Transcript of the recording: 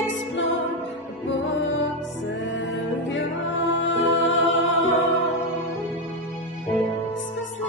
Explore the books of yore.